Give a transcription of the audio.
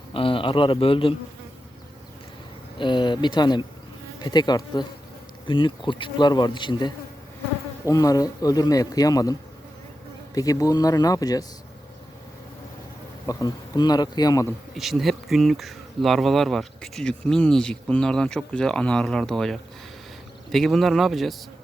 Arıları böldüm. Bir tane petek arttı. Günlük kurtçuklar vardı içinde. Onları öldürmeye kıyamadım. Peki bunları ne yapacağız? Bakın bunlara kıyamadım. İçinde hep günlük larvalar var. Küçücük, minicik. Bunlardan çok güzel ana arılar doğacak. Peki bunları ne yapacağız?